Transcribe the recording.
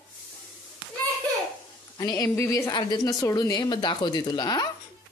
आणि MBBS अर्ध्यातनं सोडून ये, मग दाखवते तुला. हा?